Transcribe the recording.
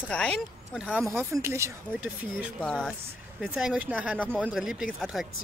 Rein und haben hoffentlich heute viel Spaß. Wir zeigen euch nachher nochmal unsere Lieblingsattraktion.